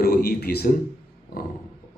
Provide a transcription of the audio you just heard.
그리고 이 빛은